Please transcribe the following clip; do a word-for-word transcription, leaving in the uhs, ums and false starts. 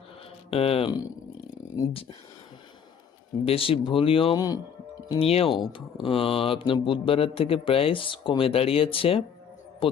বেশি ভলিউম নিয়েও আপনার বুধবারের থেকে প্রাইস কমে দাঁড়িয়েছে।